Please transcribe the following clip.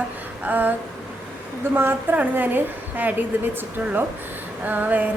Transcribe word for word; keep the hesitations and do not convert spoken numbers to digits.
ഇത് മാത്രമാണ് ഞാൻ ആഡ് ചെയ്ത് വെച്ചിട്ടുള്ളൂ. വേറെ.